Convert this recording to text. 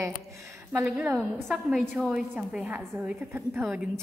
Mà lững lờ ngũ sắc mây trôi, chẳng về hạ giới thật thẫn thờ đứng.